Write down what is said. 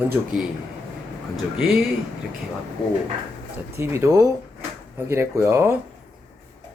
건조기 이렇게 왔고, 자, TV도 확인했고요.